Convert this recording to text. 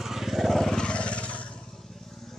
(no speech)